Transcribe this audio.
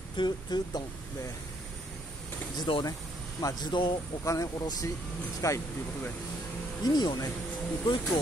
トゥトゥドンで自動ね、まあ自動お金下ろし機械っていうことで、意味をね、一個一個。